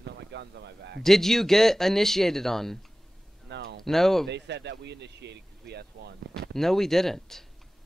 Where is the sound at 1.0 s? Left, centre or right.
Centre.